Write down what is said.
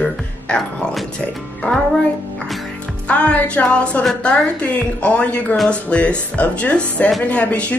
Alcohol intake. All right. All right, y'all. So the third thing on your girl's list of just 7 habits you